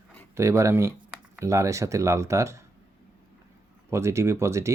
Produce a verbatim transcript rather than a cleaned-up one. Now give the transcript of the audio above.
তো এবার আমি লালের সাথে লাল তার, পজিটিভে পজিটিভ।